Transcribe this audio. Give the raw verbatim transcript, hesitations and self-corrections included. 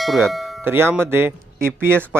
करूयात. तर यामध्ये E P S.